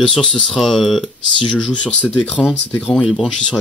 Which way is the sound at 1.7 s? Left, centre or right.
Left.